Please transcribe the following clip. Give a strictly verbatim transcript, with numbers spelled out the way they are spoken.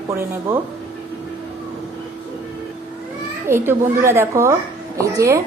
করে নেব। এই তো বন্ধুরা দেখো, এই যে।